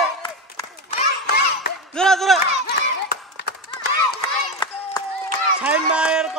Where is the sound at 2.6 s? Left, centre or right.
Left.